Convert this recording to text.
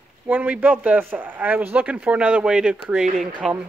When we built this, I was looking for another way to create income.